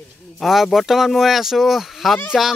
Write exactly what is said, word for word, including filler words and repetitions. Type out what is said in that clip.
বৰ্তমান মই আছোঁ হাপজান।